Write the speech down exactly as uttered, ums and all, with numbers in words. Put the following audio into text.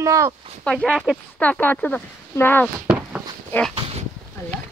No, my jacket's stuck onto the... No. Yeah.